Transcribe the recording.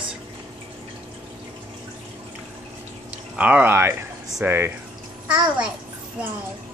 All right, say. All right, say.